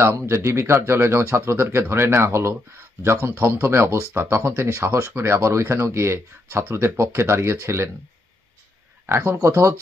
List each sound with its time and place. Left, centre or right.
0.0 s speech: right
9.1 s speech: right